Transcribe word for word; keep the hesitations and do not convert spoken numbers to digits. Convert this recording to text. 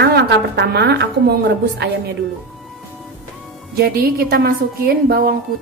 Langkah pertama, aku mau ngerebus ayamnya dulu. Jadi kita masukin bawang putih.